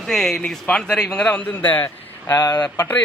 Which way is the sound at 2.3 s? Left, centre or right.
Left.